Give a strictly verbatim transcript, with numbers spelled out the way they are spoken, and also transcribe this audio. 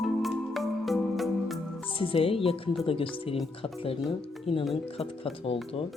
Size yakında da göstereyim katlarını. İnanın kat kat oldu.